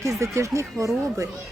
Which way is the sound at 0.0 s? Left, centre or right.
Right.